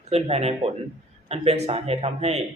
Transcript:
ขึ้นภายในผล อันเป็นสาเหตุทำให้